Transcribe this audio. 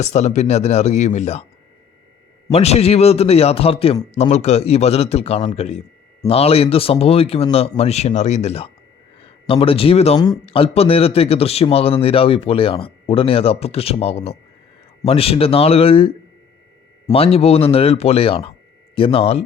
സ്ഥലം പിന്നെ അതിനെ അറിയുകയുമില്ല. മനുഷ്യജീവിതത്തിന്റെ യാഥാർത്ഥ്യം നമ്മൾക്ക് ഈ വചനത്തിൽ കാണാൻ കഴിയും. നാളെ എന്ത് സംഭവിക്കുമെന്ന് മനുഷ്യൻ അറിയുന്നില്ല. നമ്മുടെ ജീവിതം അല്പനേരത്തേക്ക് ദൃശ്യമാകുന്ന നീരാവി പോലെയാണ്. ഉടനെ അത് അപ്രത്യക്ഷമാകുന്നു. മനുഷ്യന്റെ നാളുകൾ മാഞ്ഞു പോകുന്ന നിഴൽ പോലെയാണ്. എന്നാൽ